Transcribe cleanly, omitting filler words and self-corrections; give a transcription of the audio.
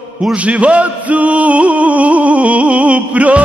U životu.